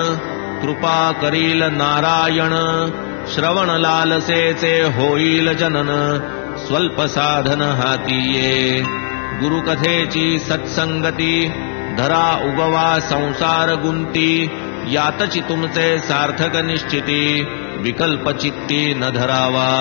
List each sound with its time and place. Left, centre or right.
0.7 s mantra: centre